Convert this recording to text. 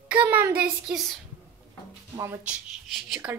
Că m-am deschis. Mamă, ce.